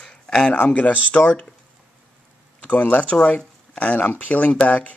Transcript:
And I'm going to start going left to right, and I'm peeling back.